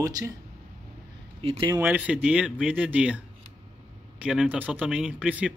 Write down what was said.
E tem um LCD VDD, que é a alimentação também principal.